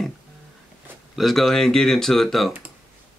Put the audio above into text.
Let's go ahead and get into it though.